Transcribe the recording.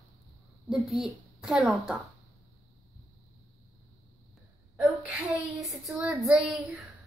Depuis très longtemps. Ok, si tu le dis.